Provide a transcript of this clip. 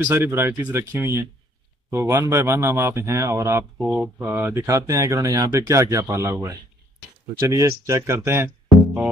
सारी वैरायटीज़ रखी हुई हैं, तो one by one हम आप हैं और आपको दिखाते हैं कि उन्होंने यहाँ पे क्या क्या पाला हुआ है। तो चलिए चेक करते हैं।